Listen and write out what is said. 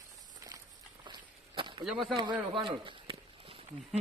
お邪魔さん、ベロファヌ。